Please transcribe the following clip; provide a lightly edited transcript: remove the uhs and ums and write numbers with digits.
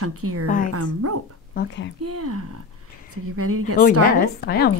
Chunkier rope. Okay. Yeah. So you ready to get started? Yes, I am.